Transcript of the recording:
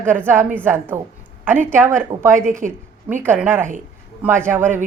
गरजा मी जाणतो आणि त्यावर उपाय देखील मी करणार आहे. माझ्यावर.